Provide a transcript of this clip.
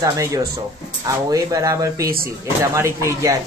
તમે જોશો, આ OA બરાબર PC એ તમારી ત્રિજ્યા.